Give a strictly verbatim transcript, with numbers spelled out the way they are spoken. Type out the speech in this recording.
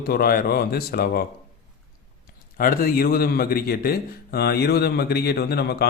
இருபத்தோராயிரம் ரூபா வந்து செலவாகும். அடுத்தது இருபது எம்எம் அக்ரிகேட்டு. இருபது எம்எம் அக்ரிகேட் வந்து நம்ம.